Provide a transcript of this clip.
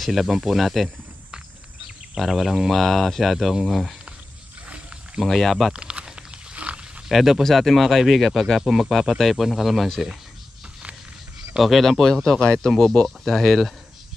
Silaban po natin para walang masyadong mga yabat. Kaya daw po sa ating mga kaibigan, pagka po magpapatay po ng kalamansi, okay lang po ito kahit tumubo dahil